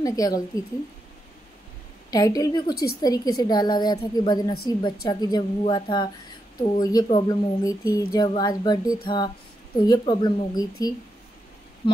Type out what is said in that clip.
में क्या गलती थी? टाइटल भी कुछ इस तरीके से डाला गया था कि बदनसीब बच्चा की जब हुआ था तो ये प्रॉब्लम हो गई थी, जब आज बर्थडे था तो ये प्रॉब्लम हो गई थी।